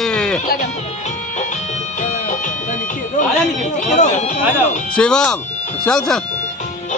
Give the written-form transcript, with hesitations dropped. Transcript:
शिवम चल चल।